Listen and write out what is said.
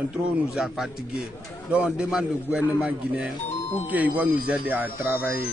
Trop nous a fatigués. Donc on demande au gouvernement guinéen pour qu'ils vont nous aider à travailler.